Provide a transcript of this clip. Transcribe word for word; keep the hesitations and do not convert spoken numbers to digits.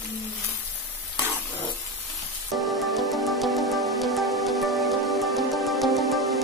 (no speech)